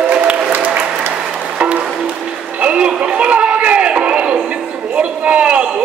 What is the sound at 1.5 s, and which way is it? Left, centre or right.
Music, right.